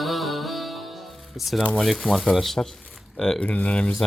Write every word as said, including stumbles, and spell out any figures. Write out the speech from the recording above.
Selamun Aleyküm arkadaşlar. Ee, ürünlerimizden.